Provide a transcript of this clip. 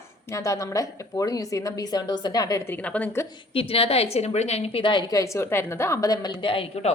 ഞാൻ നമ്മുടെ എപ്പോഴും യൂസ് ചെയ്യുന്ന B7000 ആണ് എടുത്തിരിക്കുന്നത്. അപ്പോൾ നിങ്ങൾക്ക് കിറ്റിനകത്ത് അയച്ചു തരുമ്പോഴും ഞാനിപ്പോൾ ഇതായിരിക്കും അയച്ചു തരുന്നത്. 50 ml ആയിരിക്കും കേട്ടോ.